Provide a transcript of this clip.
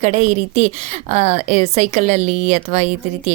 ಕಡೆ ಈ ರೀತಿ ಸೈಕಲಲ್ಲಿ ಅಥವಾ ಈ ರೀತಿ.